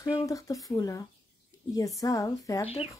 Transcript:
Schuldig te voelen. Je zal verder.